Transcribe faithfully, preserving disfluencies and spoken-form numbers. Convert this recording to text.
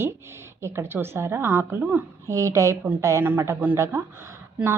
ఇక్కడ చూసారా, ఆకులు ఈ టైప్ ఉంటాయన్నమాట గుండ్రగా. నా.